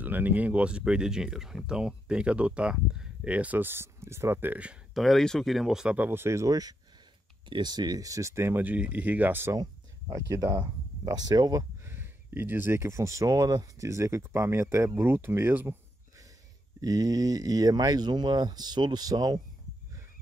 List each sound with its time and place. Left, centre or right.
0.0 s speech: right
4.9 s speech: centre
5.9 s speech: right
7.4 s speech: right
8.6 s speech: centre
9.6 s speech: right
10.6 s speech: right
11.8 s speech: right
13.8 s speech: right
16.8 s speech: right